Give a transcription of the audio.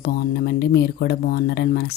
బాగున్నామండి. మీరు కూడా బాగున్నారని.